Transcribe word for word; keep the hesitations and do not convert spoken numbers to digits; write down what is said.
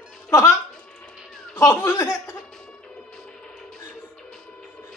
あ危ねえ。